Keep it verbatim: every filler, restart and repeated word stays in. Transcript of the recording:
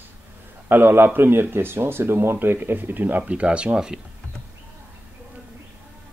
Alors la première question, c'est de montrer que f est une application affine.